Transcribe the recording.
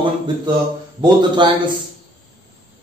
With both the triangles?